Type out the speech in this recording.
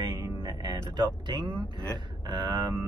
And adopting. Yeah.